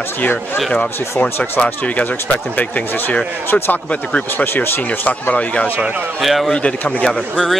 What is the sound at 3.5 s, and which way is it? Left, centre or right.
Speech, left.